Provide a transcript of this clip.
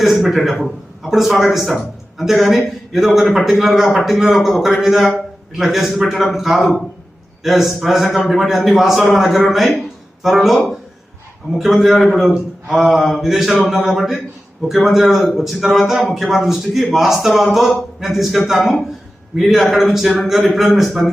కేసులు పెట్టండి, అప్పుడు స్వాగతిస్తాం. అంతేగాని ఏదో ఒకరిని పర్టికులర్ ఒకరి మీద ఇట్లా కేసులు పెట్టడం కాదు. ఎస్, ప్రజా సంకల్పం డిమాండ్ అన్ని వాస్తవాలు మా దగ్గర ఉన్నాయి. త్వరలో ముఖ్యమంత్రి గారు ఇప్పుడు విదేశాల్లో ఉన్నారు కాబట్టి ముఖ్యమంత్రి గారు వచ్చిన తర్వాత ముఖ్యమంత్రి దృష్టికి వాస్తవాలతో మేము తీసుకెళ్తాము. Media academy chairman గారు ఇప్పుడే మేము.